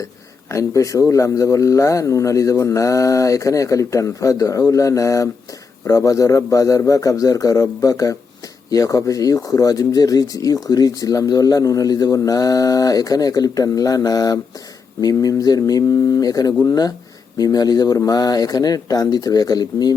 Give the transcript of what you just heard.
আইন পেশ ও, লাম জবর লা, নুন আলি জবর না, এখানে একালিফ টান, ফাদউ লানা। রবা জর রব, বাজার বা, কাবজার কা, রব্বাকা। ইয়া খপেশ ইউখ, রজিম যে রিজ, ইউখ রিজ, লাম জবর লা, নুন আলি জবর না, এখানে একালিফ টান, লা না। মিম মিম জের মিম, এখানে গুন্না, মিম আলি জবর মা, এখানে টান দিতে হবে একালিফ, মিম।